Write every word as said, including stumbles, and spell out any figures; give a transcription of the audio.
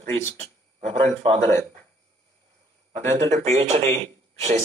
Priest, reverend father ആയിരുന്നു. അദ്ദേഹത്തിന്റെ P H D.